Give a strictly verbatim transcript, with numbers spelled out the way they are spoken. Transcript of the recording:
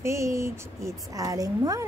Page. It's Aling Mona.